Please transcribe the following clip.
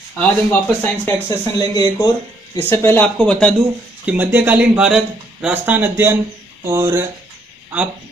आज हम वापस साइंस का एक सेशन लेंगे एक और। इससे पहले आपको बता दूं कि मध्यकालीन भारत, राजस्थान अध्ययन और आप।